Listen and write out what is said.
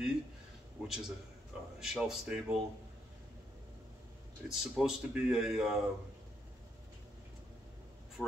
Which is a shelf stable. It's supposed to be a for